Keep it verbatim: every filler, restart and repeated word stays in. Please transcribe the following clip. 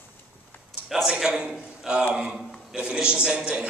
That's the cabin um, definition center in